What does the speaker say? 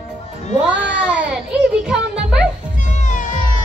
1. EV count number.